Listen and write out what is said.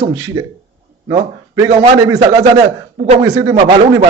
စုံရှိတယ်နော်။ ဘယ်ကောင်ကနေပြီး စကစနဲ့ ပူးပေါင်းပြီး စစ်တွေမှာ ဘာလုပ်နေပါ